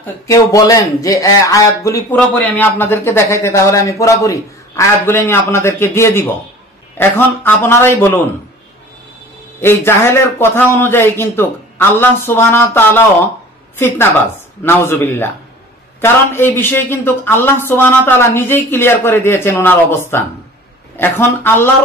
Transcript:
কেউ বলেন যে আয়াতগুলি পুরোপুরি আমি আপনাদেরকে দেখাইতে, তাহলে আমি পুরোপুরি আয়াতগুলি আমি আপনাদেরকে দিয়ে দিব। এখন আপনারাই বলুন, এই জাহেলের কথা অনুযায়ী কিন্তু আল্লাহ সুবহানাহু ওয়া তাআলাও ফিতনাবাজ, নাউজুবিল্লাহ। কারণ এই বিষয়ে কিন্তু আল্লাহ সুবহানাহু ওয়া তাআলা নিজেই ক্লিয়ার করে দিয়েছেন ওনার অবস্থান। এখন আল্লাহর